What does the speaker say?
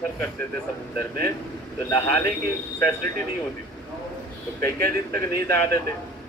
करते थे समुद्र में, तो नहाने की फैसिलिटी नहीं होती थी, तो कई कई दिन तक नहीं नहाते थे।